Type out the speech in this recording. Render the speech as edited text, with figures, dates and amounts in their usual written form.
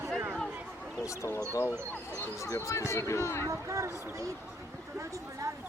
Постова дал, Здебский забил. Макар стоит, мяч валяется.